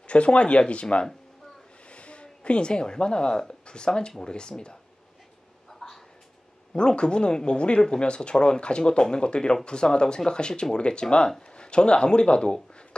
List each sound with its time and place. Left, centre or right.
0.0 s speech: left
5.7 s a sound: centre
6.7 s speech: left